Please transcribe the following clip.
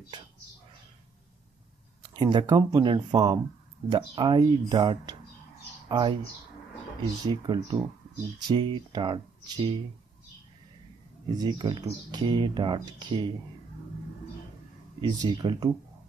In the component form, the I dot I is equal to j dot j is equal to k dot k is equal to